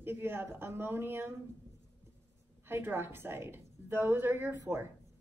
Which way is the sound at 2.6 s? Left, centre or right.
Right.